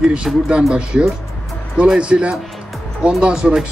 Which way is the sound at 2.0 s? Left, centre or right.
Centre.